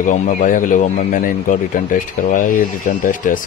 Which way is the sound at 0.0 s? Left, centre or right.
Left.